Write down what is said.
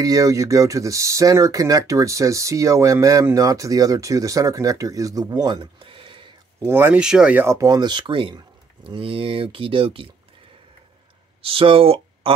You go to the center connector. It says COMM, not to the other two. The center connector is the one. Let me show you up on the screen. Okie dokie. So,